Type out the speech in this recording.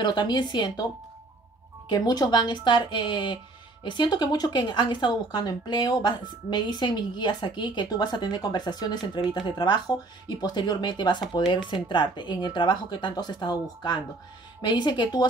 Pero también siento que muchos van a estar, siento que muchos que han estado buscando empleo, me dicen mis guías aquí que tú vas a tener conversaciones, entrevistas de trabajo y posteriormente vas a poder centrarte en el trabajo que tanto has estado buscando. Me dicen que tú